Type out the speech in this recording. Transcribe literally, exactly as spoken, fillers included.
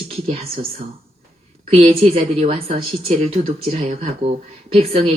지키게 하소서. 그의 제자들이 와서 시체를 도둑질하여 가고 백성에게.